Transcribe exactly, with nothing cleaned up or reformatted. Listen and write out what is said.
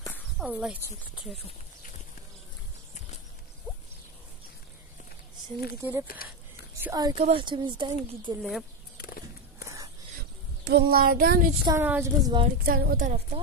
Allah için tutuyorum. Şimdi gelip şu arka bahçemizden gidelim. Bunlardan üç tane ağacımız var. İki tane o tarafta.